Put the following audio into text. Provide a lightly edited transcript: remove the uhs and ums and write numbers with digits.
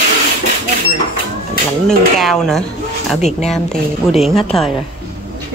Lãnh lương cao nữa. Ở Việt Nam thì bưu điện hết thời rồi.